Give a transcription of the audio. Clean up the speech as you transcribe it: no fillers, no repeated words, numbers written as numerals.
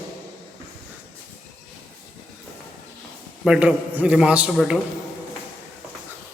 Bedroom, ఇది master bedroom.